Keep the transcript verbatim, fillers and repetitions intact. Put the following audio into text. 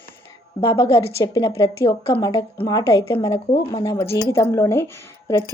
బాబాగారు చెప్పిన ప్రతి ఒక్క మాట మాట అయితే మనకు మన జీవితంలోనే ప్రతి.